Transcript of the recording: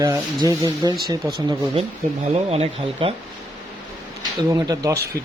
যে দেখবেন সেই পছন্দ করবেন। খুব ভালো, অনেক হালকা এবং এটা 10 ফিট।